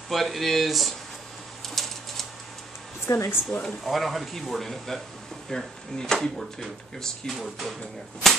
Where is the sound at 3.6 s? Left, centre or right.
Centre.